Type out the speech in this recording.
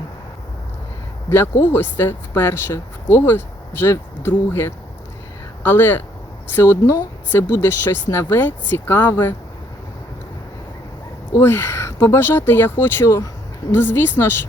Для когось це вперше, в когось вже вдруге. Але все одно це буде щось нове, цікаве. Ой, побажати я хочу, ну, звісно ж,